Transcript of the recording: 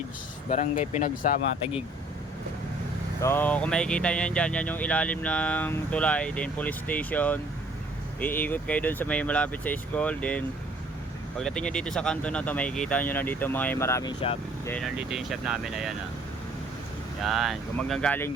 Barangay Pinagsama, Taguig. So kung makikita niyo yan dyan, yan yung ilalim ng tulay, then police station. Iikot kayo doon sa may malapit sa school, then pagdating nyo dito sa kanto na to, makikita nyo na dito mga maraming shop. Then nandito yung shop namin, ayan ah. Yan, kung manggagaling.